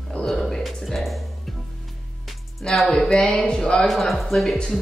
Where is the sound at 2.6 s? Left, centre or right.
Centre.